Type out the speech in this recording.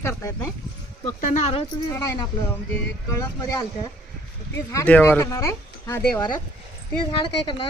करता येत नाही. फक्त नारळाचं जे झाड आहे ना आपलं, म्हणजे कळसमध्ये आलं ते झाड काय देवाऱ्यात. करणार आहे, हा देवाऱ्यात ते झाड काय करणार.